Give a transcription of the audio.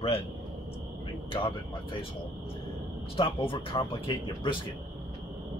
Bread. I mean, gob it in my face hole. Stop overcomplicating your brisket.